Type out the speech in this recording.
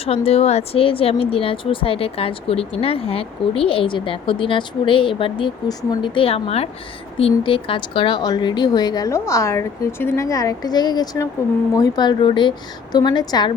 সন্দেহ আছে যে আমি দিনাজপুর সাইডে কাজ করি কিনা। হ্যাঁ করি। এই যে দেখো দিনাজপুরে এবার দিয়ে কুশমন্ডিতে আমার 3টে কাজ করা অলরেডি হয়ে গেল। আর কিছুদিন আগে আরেকটা জায়গায় গেছিলাম মহিপাল রোডে, তো মানে 4